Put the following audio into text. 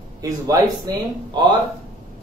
His wife's name or